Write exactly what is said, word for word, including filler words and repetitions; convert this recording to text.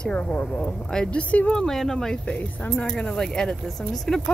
Here are horrible. I just see one land on my face. I'm not gonna like edit this. I'm just gonna post.